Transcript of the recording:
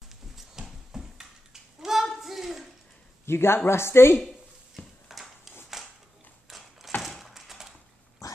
Rusty. You got Rusty?